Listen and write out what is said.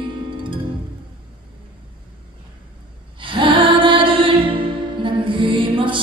하나 둘 남김없이.